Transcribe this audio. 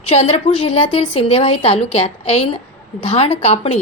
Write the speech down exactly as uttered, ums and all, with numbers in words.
चंद्रपूर जिल्ह्यातील सिंदेवाही तालुक्यात ऐन धान कापणी.